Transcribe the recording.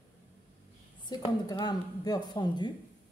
50 grammes beurre fondu.